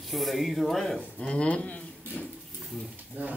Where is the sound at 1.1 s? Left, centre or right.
Left.